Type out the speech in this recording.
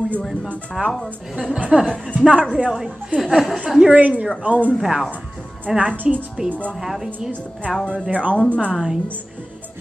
You're in my power. Not really. You're in your own power. And I teach people how to use the power of their own minds.